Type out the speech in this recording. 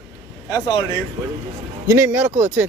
That's all it is. You need medical attention.